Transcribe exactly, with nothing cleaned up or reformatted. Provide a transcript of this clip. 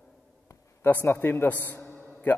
Dass nachdem das